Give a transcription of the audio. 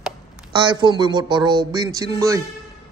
iPhone 11 Pro pin 90.